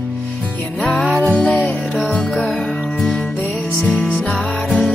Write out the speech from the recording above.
You're not a little girl. This is not a